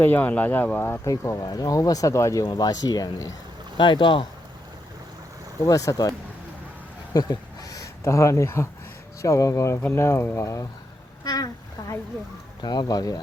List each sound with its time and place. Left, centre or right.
0.0 s speech: left
1.0 s speech: left
1.5 s speech: left
2.4 s speech: left
3.8 s speech: left
5.6 s speech: left
7.1 s a sound: left
9.2 s speech: left
11.2 s a sound: left
12.6 s speech: left